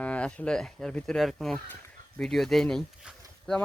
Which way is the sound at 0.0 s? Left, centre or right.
Centre.